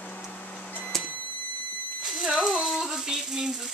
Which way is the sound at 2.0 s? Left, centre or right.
Centre.